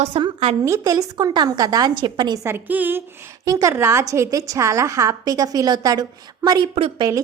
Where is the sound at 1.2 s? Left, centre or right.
Right.